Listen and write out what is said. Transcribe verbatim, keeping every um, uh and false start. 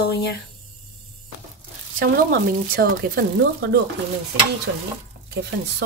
Nha. Trong lúc mà mình chờ cái phần nước nó được thì mình sẽ đi chuẩn bị cái phần xôi.